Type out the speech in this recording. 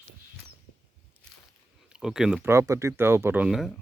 Okay, இந்த property தேவைப்படுறவங்க.